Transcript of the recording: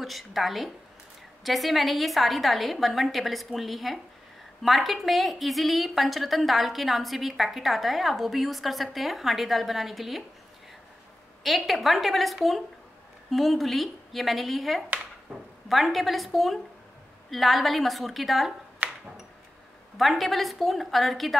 कुछ दालें, जैसे मैंने ये सारी दालें 1-1 टेबल स्पून ली हैं। मार्केट में इजीली पंचरत्न दाल के नाम से भी एक पैकेट आता है, आप वो भी यूज़ कर सकते हैं हांडी दाल बनाने के लिए। 1 टेबल स्पून मूंग धुली ये मैंने ली है, 1 टेबल स्पून लाल वाली मसूर की दाल, 1 टेबल स्पून अरहर की दाल।